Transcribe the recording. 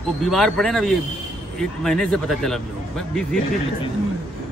वो बीमार पड़े ना, ये एक महीने से पता चला मुझे, 20 20 25।